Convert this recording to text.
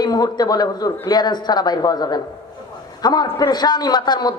এই মুহূর্তে বলে হুজুর ক্লিয়ারেন্স ছাড়া বাইর হওয়া যাবে না। আমার পেরেশানি মাথার মধ্যে।